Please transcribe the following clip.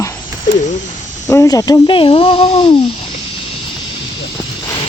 Ua tsam raug nplej os.